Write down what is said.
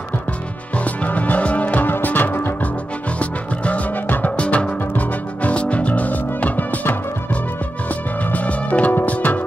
(no speech)